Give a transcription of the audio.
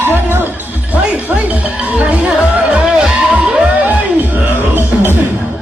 เดี๋ยวเดี๋ยวเฮ้ยเฮ้ยใครเนี่ย